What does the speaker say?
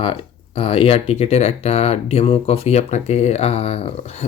Air টিকিটের একটা demo copy আপনাকে।